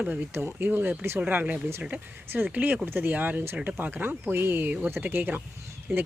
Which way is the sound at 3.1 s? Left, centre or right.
Right.